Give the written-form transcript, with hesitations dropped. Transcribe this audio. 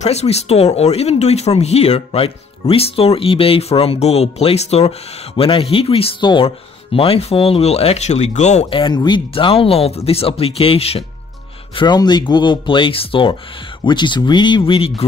Press restore, or even do it from here, right? Restore eBay from Google Play Store. When I hit restore, my phone will actually go and re-download this application from the Google Play Store, which is really, really great.